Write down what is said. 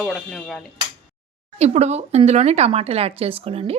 ఉడకనివ్వాలి. ఇప్పుడు ఇందులోని టమాటాలు యాడ్ చేసుకోవాలండి.